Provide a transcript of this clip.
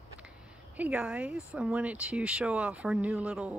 Hey guys, I wanted to show off our new little